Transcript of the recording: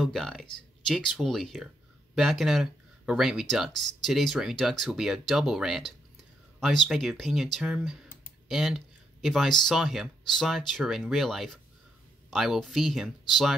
Guys, Jake Swoley here, back in a Rant Redux. Today's Rant Redux will be a double rant. I respect your opinion term, and if I saw him slash her in real life, I will feed him slash.